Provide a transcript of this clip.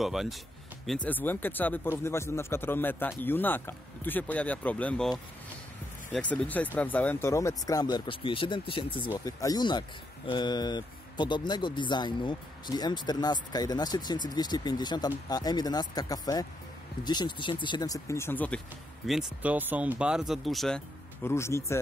Więc SWM-kę trzeba by porównywać do na przykład Rometa i Junaka. I tu się pojawia problem, bo jak sobie dzisiaj sprawdzałem, to Romet Scrambler kosztuje 7000 zł, a Junak podobnego designu, czyli M14 11 250, a M11 Cafe 10 750 zł. Więc to są bardzo duże różnice.